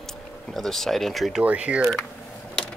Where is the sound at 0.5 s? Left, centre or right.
Centre.